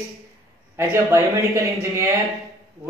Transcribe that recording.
As a biomedical engineer,